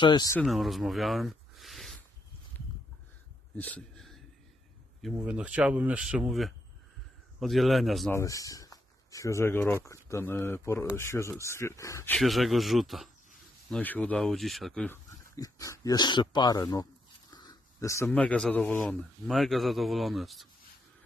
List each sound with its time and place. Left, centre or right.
0.0 s speech: centre
0.4 s speech: centre
3.5 s a sound: centre
5.0 s speech: centre
8.2 s speech: centre